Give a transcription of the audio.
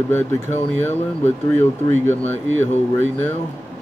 Back to Coney Island, but 303 got my ear hole right now.